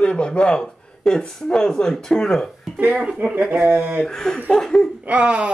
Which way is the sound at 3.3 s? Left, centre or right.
Right.